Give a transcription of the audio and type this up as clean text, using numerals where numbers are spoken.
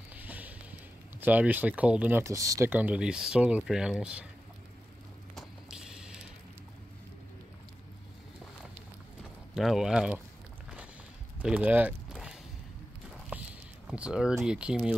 It's obviously cold enough to stick onto these solar panels. Oh wow. Look at that. It's already accumulated.